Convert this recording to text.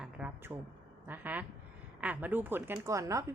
รับชมนะคะ อ่ะมาดูผลกันก่อนเนาะ